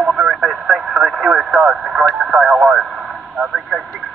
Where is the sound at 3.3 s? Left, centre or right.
Centre.